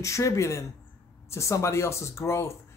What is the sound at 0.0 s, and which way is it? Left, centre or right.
Speech, left.